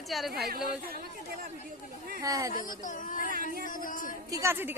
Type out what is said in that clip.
আরে ভাইগুলো বলছে, হ্যাঁ হ্যাঁ দেবো দেবো, ঠিক আছে ঠিক।